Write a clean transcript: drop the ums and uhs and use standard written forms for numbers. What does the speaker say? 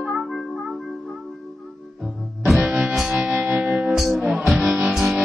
(no speech)